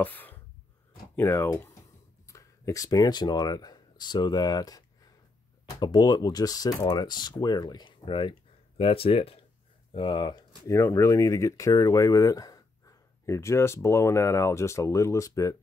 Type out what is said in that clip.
You know, expansion on it so that a bullet will just sit on it squarely, right? That's it. You don't really need to get carried away with it. You're just blowing that out just a littlest bit.